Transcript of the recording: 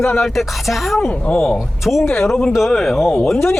생산할 때 가장 좋은 게 여러분들 원전이.